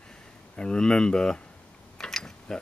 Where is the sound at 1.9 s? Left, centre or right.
Centre.